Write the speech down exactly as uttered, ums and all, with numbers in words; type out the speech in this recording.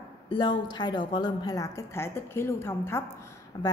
Low tidal volume hay là cái thể tích khí lưu thông thấp. Và.